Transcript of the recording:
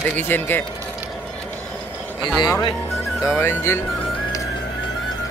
দেখিছেন কে এই যে double engine.